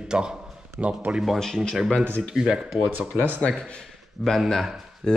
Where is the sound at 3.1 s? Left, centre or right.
Right.